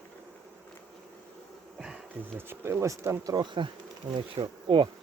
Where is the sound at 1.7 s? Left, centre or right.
Centre.